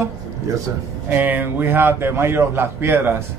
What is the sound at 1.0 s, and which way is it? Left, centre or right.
A man's voice, right.